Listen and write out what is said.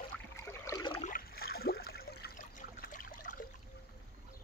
(no speech)